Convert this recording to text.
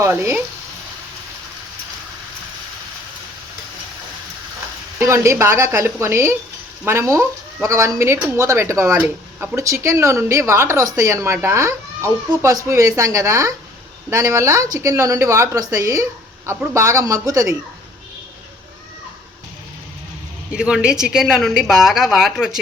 ఇదిగోండి, బాగా కలుపుకొని మనము ఒక 1 మినిట్ మూత పెట్టుకోవాలి. అప్పుడు చికెన్లో నుండి వాటర్ వస్తాయి అన్నమాట. ఆ ఉప్పు పసుపు వేసాం కదా, దానివల్ల చికెన్లో నుండి వాటర్ వస్తాయి. అప్పుడు బాగా మగ్గుతుంది. ఇదిగోండి, చికెన్లో నుండి బాగా వాటర్ వచ్చే.